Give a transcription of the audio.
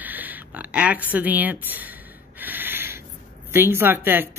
By accident. Things like that.